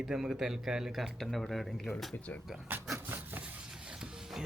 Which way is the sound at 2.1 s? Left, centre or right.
Left.